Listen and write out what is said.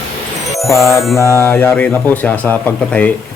Pag nayari na po siya sa pagtatahi,